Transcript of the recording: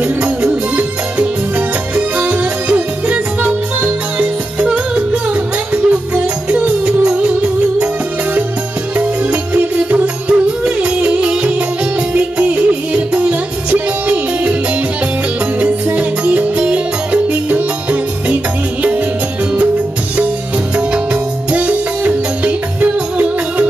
Andum tresno mas uga andum metu. Mikir butuhe, mikir belanjane, saiki bingung atine. Telung dino.